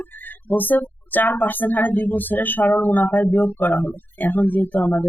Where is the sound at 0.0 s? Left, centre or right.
Left.